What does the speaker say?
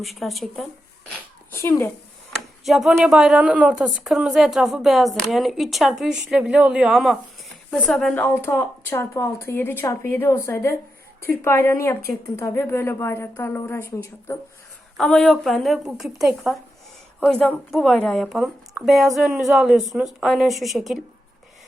Gerçekten. Şimdi Japonya bayrağının ortası kırmızı, etrafı beyazdır. Yani 3x3 ile bile oluyor ama mesela ben de 6x6, 7x7 olsaydı Türk bayrağını yapacaktım tabii. Böyle bayraklarla uğraşmayacaktım. Ama yok, bende bu küp tek var. O yüzden bu bayrağı yapalım. Beyazı önünüze alıyorsunuz. Aynen şu şekil.